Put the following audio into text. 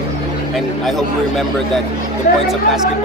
And I hope we remember that the points of basketball.